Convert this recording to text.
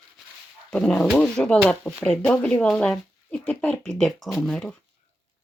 Поналожувала, попридавлювала і тепер піде в камеру.